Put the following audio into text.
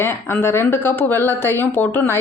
அந்த 2 கப்பு வெல்லத்தையும் போட்டு.